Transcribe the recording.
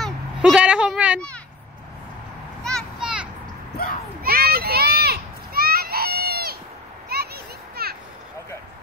Who got a home run? Daddy! Daddy! Daddy, this back. Okay.